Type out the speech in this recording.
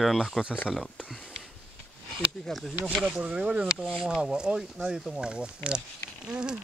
Llevar las cosas al auto. Y fíjate, si no fuera por Gregorio no tomamos agua. Hoy nadie tomó agua. Mirá.